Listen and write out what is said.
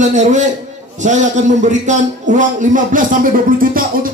RW, saya akan memberikan uang 15 sampai 20 juta untuk.